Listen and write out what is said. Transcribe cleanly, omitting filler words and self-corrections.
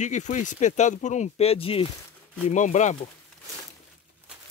E foi espetado por um pé de limão brabo.